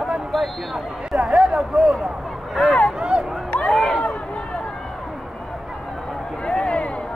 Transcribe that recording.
Hela gola.